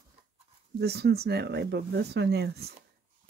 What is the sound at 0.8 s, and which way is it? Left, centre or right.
Speech, right.